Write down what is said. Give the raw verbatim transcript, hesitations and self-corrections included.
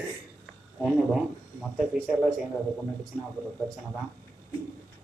கொன்னுடும். மற்ற ஃபிஷ்ஷெல்லாம் சேர்ந்து அதை கொன்னுடுச்சுன்னா அப்புறம் பிரச்சனை தான்.